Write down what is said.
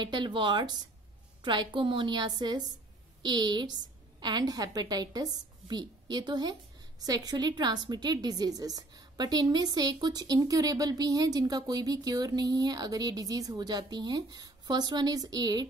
Genital warts, trichomoniasis, AIDS and hepatitis B. ये तो है sexually transmitted diseases. But इनमें से कुछ इनक्यूरेबल भी हैं जिनका कोई भी क्योर नहीं है अगर ये डिजीज हो जाती हैं। First one is AIDS.